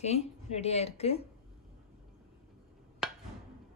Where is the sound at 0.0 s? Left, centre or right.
Left.